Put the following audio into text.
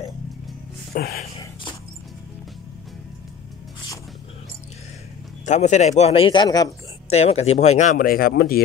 ถามว่าใส่ได้บ่ ได้คือกันครับ แต่มันก็สิบ่ค่อยงามปานใดครับ มันสิ